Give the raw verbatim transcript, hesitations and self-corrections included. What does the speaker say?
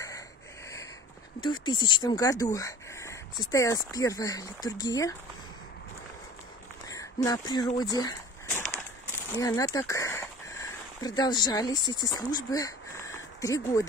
В двухтысячном году состоялась первая литургия на природе. И она так продолжались, эти службы, три года.